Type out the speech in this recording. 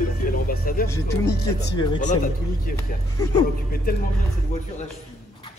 L'ambassadeur. J'ai tout niqué dessus avec ça. Voilà, t'as tout niqué, frère. Je m'en occupais tellement bien de cette voiture, là, je suis.